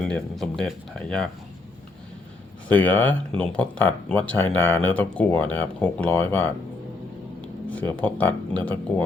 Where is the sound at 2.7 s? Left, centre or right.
Centre.